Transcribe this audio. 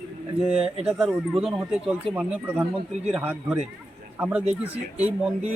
যে এটা তার উদ্বোধন হতে চলছে মাননীয় প্রধানমন্ত্রীজির হাত ধরে। আমরা দেখেছি এই মন্দির।